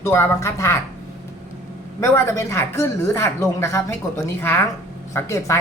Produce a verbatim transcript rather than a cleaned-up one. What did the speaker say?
ตัวบังคับถาด ไม่ว่าจะเป็นถาดขึ้นหรือถาดลงนะครับ ให้กดตัวนี้ค้าง สังเกตไฟ